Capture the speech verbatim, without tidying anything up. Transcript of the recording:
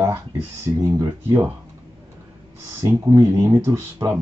Esse cilindro aqui, ó, cinco milímetros para